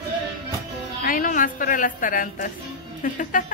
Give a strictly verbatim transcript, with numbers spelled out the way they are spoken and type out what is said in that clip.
Ahí nomás para las tarantas.